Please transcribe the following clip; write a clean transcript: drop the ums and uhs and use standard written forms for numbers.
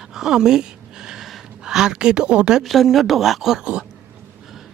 আমি আর কি ওদের জন্য দোয়া করব।